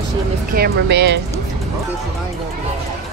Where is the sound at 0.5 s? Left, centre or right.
Right.